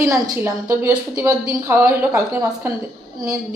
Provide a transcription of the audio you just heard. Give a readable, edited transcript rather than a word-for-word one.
দিন আনছিলাম, তো বৃহস্পতিবার দিন খাওয়া হইলো, কালকে মাঝখান।